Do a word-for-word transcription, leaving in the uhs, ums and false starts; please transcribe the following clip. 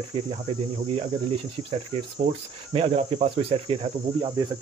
Certificate यहाँ पे देनी होगी। अगर relationship certificate, sports में अगर आपके पास कोई सर्टिफिकेट है तो वो भी आप दे सकते।